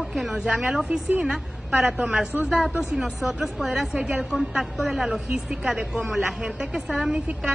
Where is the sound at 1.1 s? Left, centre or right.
Right.